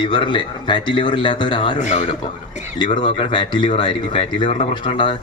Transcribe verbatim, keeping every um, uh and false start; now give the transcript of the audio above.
ലിവറിൽ fatty liver ഇല്ലാത്തവർ ആരും ഉണ്ടാവില്ല. ഇപ്പോൾ ലിവർ നോക്കാൻ ഫാറ്റി ലിവർ ആയിരിക്കും. ഫാറ്റി ലിവറിന്റെ പ്രശ്നം ഉണ്ടാകാൻ.